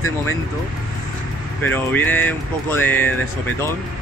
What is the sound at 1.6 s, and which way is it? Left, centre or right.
Speech, centre.